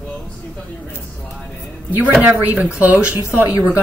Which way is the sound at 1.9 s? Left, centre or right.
Right.